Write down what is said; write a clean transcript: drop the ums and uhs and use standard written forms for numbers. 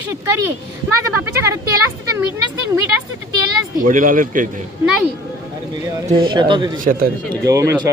शेतकरी आहे. माझ्या बापाच्या घरात तेल असते तर मीठ नसते, मीठ असते तर तेल नसते. वडील आलेत का इथे? नाही. शेतात. गव्हर्नमेंट.